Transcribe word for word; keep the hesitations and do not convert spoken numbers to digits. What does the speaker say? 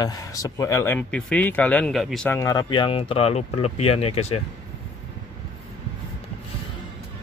Sebuah L M P V kalian nggak bisa ngarap yang terlalu berlebihan ya guys ya.